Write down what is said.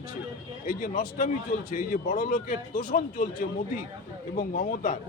এই যে নষ্টামি চলছে, এই যে বড় লোকের তোষণ চলছে মোদি এবং মমতার।